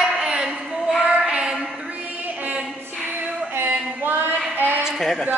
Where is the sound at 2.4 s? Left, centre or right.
Right.